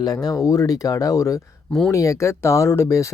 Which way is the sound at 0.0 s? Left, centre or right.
Left.